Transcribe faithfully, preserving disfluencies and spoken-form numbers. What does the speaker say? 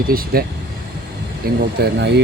ಇದೆ. ಹೆಂಗೆ ಹೋಗ್ತಾರೆ. ಈ.